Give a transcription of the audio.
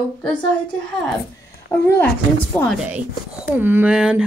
Decided to have a relaxing spa day. Oh man.